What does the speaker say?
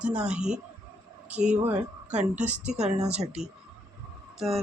आहे केवळ कंठस्थीकरणासाठी. तर.